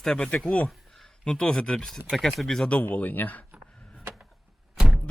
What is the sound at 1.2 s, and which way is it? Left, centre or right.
Speech, centre.